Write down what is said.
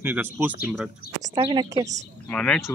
Ni da spustim, brate. Stavi na kes. Ma neću.